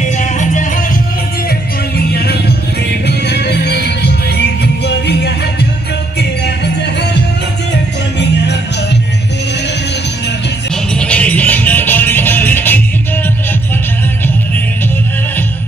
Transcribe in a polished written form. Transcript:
राजा रोजे पनिया भरे हो राम। माई दुवरिया के राजा रोजे पनिया भरे हो राम।